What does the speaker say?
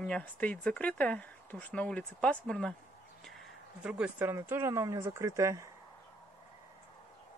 У меня стоит закрытая, потому что на улице пасмурно. С другой стороны тоже она у меня закрытая.